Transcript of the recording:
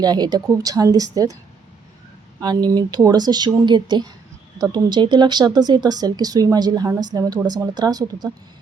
आहे त्या खूप छान दिसतात आणि मी थोडंसं शिवून घेते. आता तुमच्या इथे लक्षातच येत असेल की सुई माझी लहान असल्यामुळे थोडासा मला त्रास होत होता.